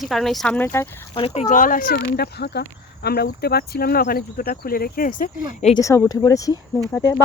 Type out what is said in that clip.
কারণ এই সামনেটায় অনেকটাই জল আছে, ওখানটা ফাঁকা, আমরা উঠতে পারছিলাম না। ওখানে জুতোটা খুলে রেখে এসে এই যে সব উঠে পড়েছি নৌকাতে।